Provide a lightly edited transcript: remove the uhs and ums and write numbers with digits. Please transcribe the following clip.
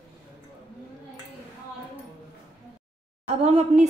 अब हम अपनी